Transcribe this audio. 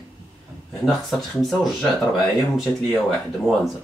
هنا خسرت 5 ورجعت 4، هي مشات ليا واحد moins un.